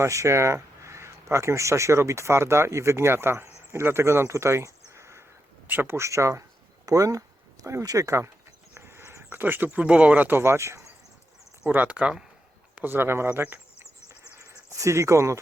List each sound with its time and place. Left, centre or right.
0.0 s speech: right
5.6 s speech: right
8.7 s a sound: right
9.6 s speech: centre; by 10.8 s right
11.7 s speech: right
12.7 s speech: right
14.8 s speech: right